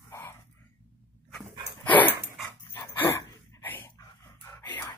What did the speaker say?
Hey,